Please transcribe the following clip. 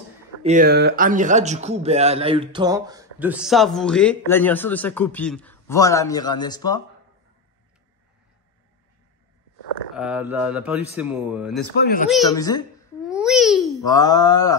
Et Amira, du coup, ben, elle a eu le temps de savourer l'anniversaire de sa copine. Voilà, Amira, n'est-ce pas? Elle a perdu ses mots, n'est-ce pas, Amira? Oui. Tu t'es amusée? Oui. Voilà.